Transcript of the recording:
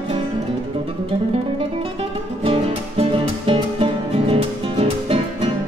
(no speech)